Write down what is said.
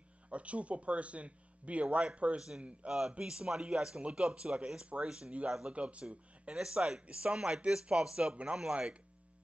a truthful person, be a right person, be somebody you guys can look up to, like an inspiration you guys look up to. And it's like something like this pops up, and I'm like,